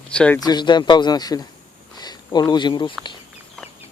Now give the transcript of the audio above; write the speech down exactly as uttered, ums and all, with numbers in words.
Czekaj, już dałem pauzę na chwilę. O ludzie, mrówki.